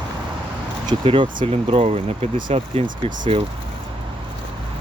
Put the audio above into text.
Чотирьохциліндровий на 50 кінських сил.